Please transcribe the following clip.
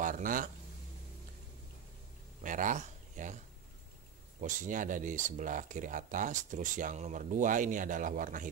Warna merah ya. Posisinya ada di sebelah kiri atas. Terus yang nomor 2 ini adalah warna hitam.